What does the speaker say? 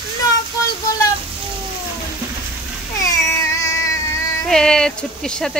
নকল গোলাপ ফুল। ছুটকির সাথে।